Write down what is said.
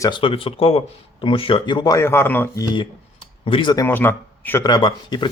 100%, тому що і рубає гарно, і вирізати можна, що треба. І при